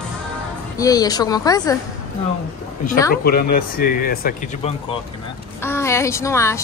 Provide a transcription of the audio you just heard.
E aí, achou alguma coisa? Não. A gente tá procurando essa aqui de Bangkok, né? Ah, é, a gente não acha.